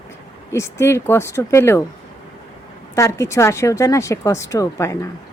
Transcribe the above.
স্ত্রীর কষ্ট পেলেও তার কিছু আসেও যায় না, সে কষ্টও পায় না।